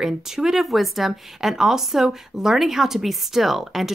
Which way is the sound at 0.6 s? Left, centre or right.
Centre.